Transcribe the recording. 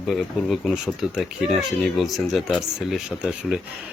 পূর্বে কোনো শত্রুতা কিনা। তিনি বলছেন যে তার ছেলের সাথে আসলে